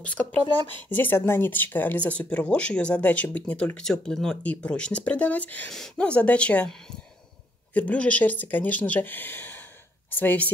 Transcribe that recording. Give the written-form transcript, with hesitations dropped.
Отправляем. Здесь одна ниточка Alize Superwash. Ее задача быть не только теплой, но и прочность придавать. Но задача верблюжьей шерсти, конечно же, своей всей.